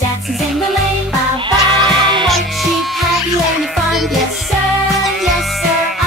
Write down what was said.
Dances in the lane. Bye bye, white sheep, have you any fun? Yes sir, yes sir.